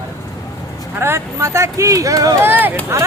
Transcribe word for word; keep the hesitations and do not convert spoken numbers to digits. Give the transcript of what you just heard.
भारत माता की। भारत।